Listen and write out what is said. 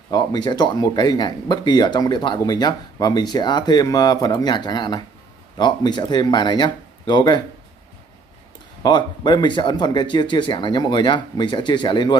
Đó, mình sẽ chọn một cái hình ảnh bất kỳ ở trong điện thoại của mình nhá. Và mình sẽ thêm phần âm nhạc chẳng hạn này. Đó, mình sẽ thêm bài này nhá. Rồi ok. Rồi, bây giờ mình sẽ ấn phần cái chia sẻ này nhé mọi người nhá. Mình sẽ chia sẻ lên luôn.